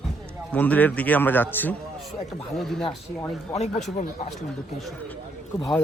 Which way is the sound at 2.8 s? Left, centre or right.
Centre.